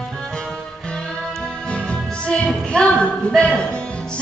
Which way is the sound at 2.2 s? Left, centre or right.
Left.